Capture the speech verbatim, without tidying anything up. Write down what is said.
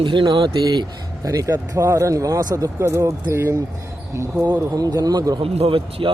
ఘ్రిణాతి కనికద్వార నివాస దుఃఖదోగ్ధ్రీం అంభోరుహం జన్మ గృహం భవత్యా.